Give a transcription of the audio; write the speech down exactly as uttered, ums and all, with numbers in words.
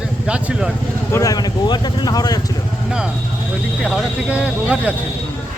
যাচ্ছিল আর কি। কোথায়, মানে গোঘাট যাচ্ছিল না হাওড়া যাচ্ছিল? না, ওই দিক থেকে হাওড়া থেকে গোঘাট যাচ্ছিল।